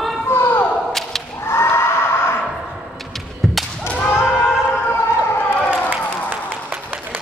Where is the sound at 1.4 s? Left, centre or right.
Left.